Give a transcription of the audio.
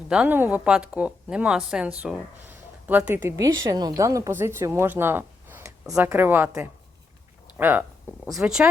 В даному випадку нема сенсу платити більше, ну, дану позицію можна закривати. Звичайно.